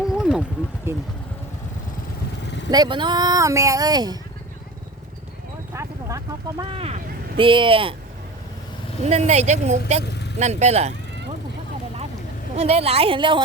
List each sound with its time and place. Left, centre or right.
0.0 s a sound: centre
2.6 s speech: centre
5.7 s speech: centre
9.0 s speech: right
12.5 s speech: right